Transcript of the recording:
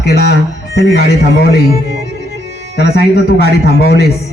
केला, त्यांनी गाडी थांबवली. त्याला सांगितलं, तू गाडी थांबवलीस.